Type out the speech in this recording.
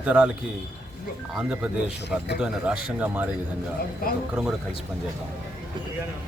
తరాలకి ఆంధ్రప్రదేశ్ ఒక అద్భుతమైన రాష్ట్రంగా మారే విధంగా ప్రతి ఒక్కరూ కూడా కలిసి పనిచేద్దాం.